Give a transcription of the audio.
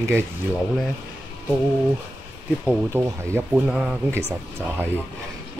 嘅2樓咧，都啲鋪都係一般啦。咁其實就係。